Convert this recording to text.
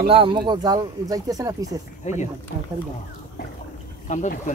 না মগো জাল যাইতেছে না পিছে।